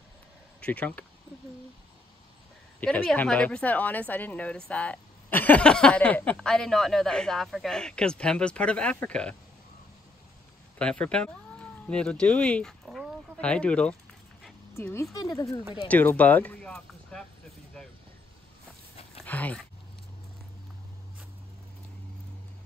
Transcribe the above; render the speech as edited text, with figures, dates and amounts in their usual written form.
Tree trunk? Mm-hmm. I'm gonna be 100% honest, I didn't notice that. I did not know that was Africa. Because Pemba's part of Africa. Plant for Pemba. Little Dewey. Oh, Hi, Doodle. Dewey's been to the Hoover Dam. Doodle bug. Hi.